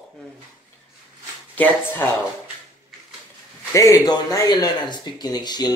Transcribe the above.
Ghetto. There you go. Now you learn how to speak English, you